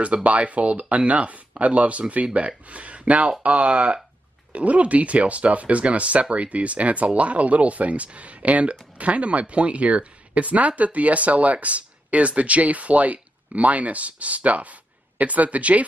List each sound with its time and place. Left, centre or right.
0.0 s speech: right